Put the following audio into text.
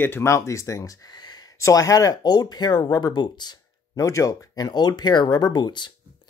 To mount these things. So I had an old pair of rubber boots. No joke. An old pair of rubber boots.